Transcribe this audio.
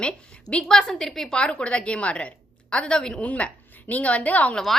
Big பாஸும் திருப்பி பாரு கூட தான் கேம் ஆடுறாரு. அதுதான் உண்மை. நீங்கள் வந்து அவங்கள.